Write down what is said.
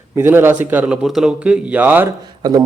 மிதுன ராசிக்காரர்களை பொறுத்தளவுக்கு யார் அந்த